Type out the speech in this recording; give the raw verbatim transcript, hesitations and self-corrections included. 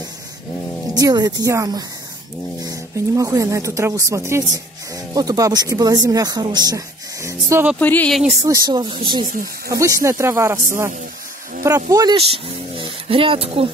Делает ямы. Я не могу я на эту траву смотреть. Вот у бабушки была земля хорошая. Слово пырей я не слышала в жизни. Обычная трава росла. Прополишь грядку.